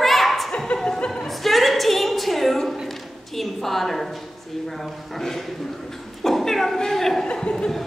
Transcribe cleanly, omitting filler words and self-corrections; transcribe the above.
Correct. Student team 2, team fodder 0. Wait a minute.